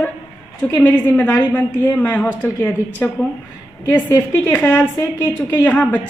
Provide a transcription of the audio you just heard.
चूँकि मेरी जिम्मेदारी बनती है, मैं हॉस्टल की अधीक्षक हूँ, कि सेफ्टी के ख्याल से कि चूँकि यहाँ बच्चे।